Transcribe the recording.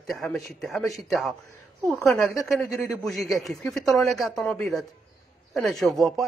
تاعها ماشي تاعها ماشي تاعها. وكان هكذا كانوا يديروا les bougies كاع كيف كيف، يطلعوا على كاع الطوموبيلات. أنا je vois pas.